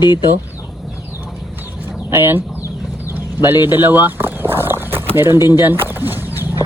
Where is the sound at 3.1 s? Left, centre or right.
Right.